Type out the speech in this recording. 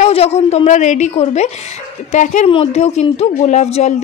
যখন তোমরা রেডি করবে, প্যাকের মধ্যেও কিন্তু গোলাপ জল।